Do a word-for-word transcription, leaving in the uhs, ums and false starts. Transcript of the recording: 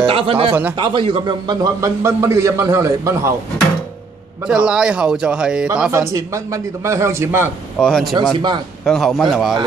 打粉打粉咧？打粉要咁樣掹開，掹掹掹呢個嘢掹向嚟，掹後。即係拉後就係打粉。掹前掹掹呢度掹向前掹。哦，向前掹，向前掹，向後掹係嘛？